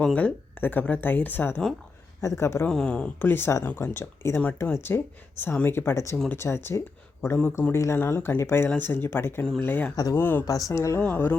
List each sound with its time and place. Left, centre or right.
0.0 s speech: centre; by 2.6 s left
2.6 s speech: centre
3.2 s speech: left
9.9 s speech: left
10.2 s speech: left
10.4 s speech: left
11.0 s speech: left